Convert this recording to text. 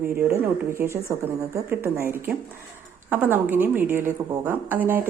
വീഡിയോയുടെ നോട്ടിഫിക്കേഷൻസ് ഒക്കെ നിങ്ങൾക്ക് കിട്ടുന്നതായിരിക്കും. അപ്പോൾ നമുക്കിനി വീഡിയോയിലേക്ക് പോകാം. അതിനായിട്ട്